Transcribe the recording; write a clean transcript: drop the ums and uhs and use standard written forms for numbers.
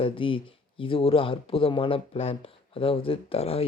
இது ஒரு அற்புதமான பிளான். அதாவது தலா.